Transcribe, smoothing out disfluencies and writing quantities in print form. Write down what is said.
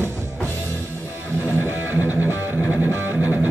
(no speech)